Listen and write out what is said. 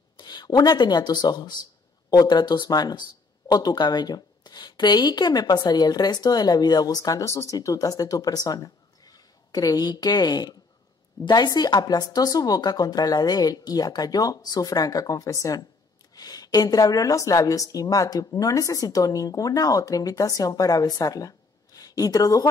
Una tenía tus ojos, otra tus manos o tu cabello. Creí que me pasaría el resto de la vida buscando sustitutas de tu persona. Creí que... Daisy aplastó su boca contra la de él y acalló su franca confesión. Entreabrió los labios y Matthew no necesitó ninguna otra invitación para besarla. Introdujo